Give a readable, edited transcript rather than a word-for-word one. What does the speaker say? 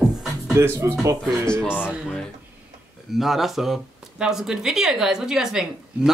This was popping. Hard way. Nah, that's a... That was a good video, guys. What do you guys think?